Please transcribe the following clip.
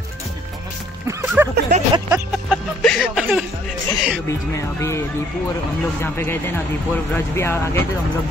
तो बीच में अभी दीपू और हम लोग जहाँ पे गए थे ना, दीपू और ब्रज भी आ गए थे, तो हम लोग।